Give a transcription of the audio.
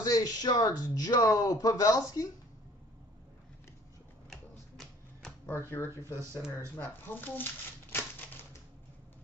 Jose Sharks, Joe Pavelski. Marquee rookie for the Senators, Matt Puempel.